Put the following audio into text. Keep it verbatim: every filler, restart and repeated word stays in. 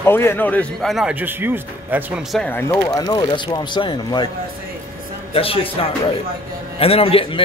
Oh yeah, no, there's. I know. I just used it. That's what I'm saying. I know. I know. That's what I'm saying. I'm like, that shit's not right. And then I'm getting mad.